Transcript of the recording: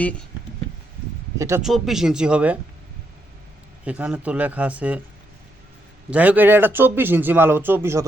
এটা 24 ইঞ্চি হবে, এখানে তো লেখা আছে। যাই হোক, এটা একটা 24 ইঞ্চি মাল হবে, 24।